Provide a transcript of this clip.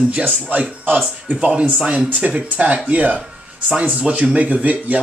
Just like us, evolving scientific tact, yeah. Science is what you make of it, yeah.